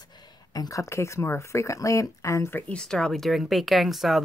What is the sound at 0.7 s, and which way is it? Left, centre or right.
Speech, left.